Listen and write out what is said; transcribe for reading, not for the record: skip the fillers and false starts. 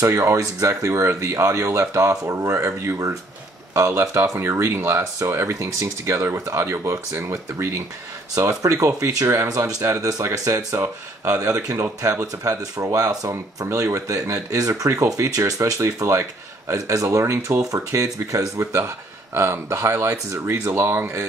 So you're always exactly where the audio left off or wherever you were left off when you're reading last. So everything syncs together with the audiobooks and with the reading. So it's a pretty cool feature. Amazon just added this, like I said. So the other Kindle tablets have had this for a while, so I'm familiar with it. And it is a pretty cool feature, especially for like as a learning tool for kids, because with the highlights as it reads along,